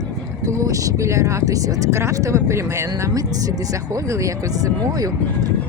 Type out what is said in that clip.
Площі біля ратуші. От крафтова пельменна. Ми сюди заходили якось зимою.